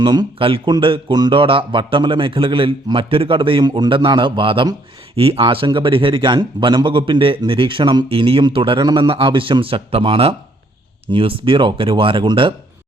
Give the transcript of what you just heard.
കൽക്കുണ്ട്, കുണ്ടോട, വട്ടമല മേഖലകളിൽ മറ്റൊരു കടുവയും ഉണ്ടെന്നാണ് വാദം. ഈ ആശങ്ക പരിഹരിക്കാൻ വനം വകുപ്പിന്റെ നിരീക്ഷണം ഇനിയും തുടരണമെന്ന ആവശ്യം ശക്തമാണ്. News bureau, Karuvarakundu.